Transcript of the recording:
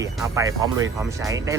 เอาไปพร้อมลุยพร้อมใช้ได้